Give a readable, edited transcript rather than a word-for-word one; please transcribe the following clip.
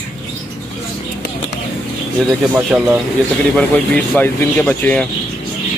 ये देखिए माशाल्लाह, ये तकरीबन कोई 20-22 दिन के बच्चे हैं।